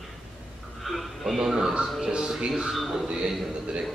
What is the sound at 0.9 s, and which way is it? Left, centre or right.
Music, centre.